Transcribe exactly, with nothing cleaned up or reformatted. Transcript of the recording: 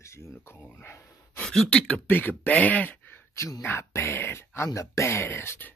This unicorn. You think I'm big and bad? You not bad. I'm the baddest.